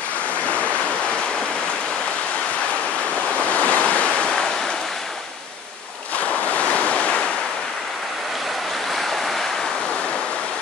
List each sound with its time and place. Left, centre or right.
3.5 s waves: left
6.1 s waves: left